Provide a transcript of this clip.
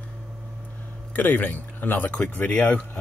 Good evening, another quick video.